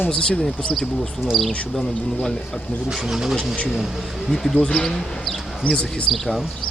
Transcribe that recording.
Засіданні, по суті, було встановлено, що даний обвинувальний акт не вручений належним чином ні підозрюваним, ні захисникам.